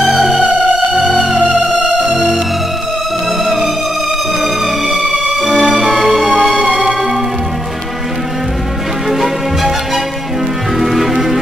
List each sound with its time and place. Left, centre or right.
0.2 s music: centre
1.5 s music: centre
4.4 s music: centre
5.4 s music: right
9.1 s music: centre
10.8 s music: centre